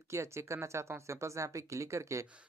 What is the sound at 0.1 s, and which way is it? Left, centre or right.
A woman's voice, right.